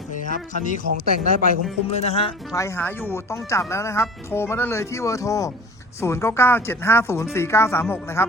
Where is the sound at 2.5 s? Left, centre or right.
Left.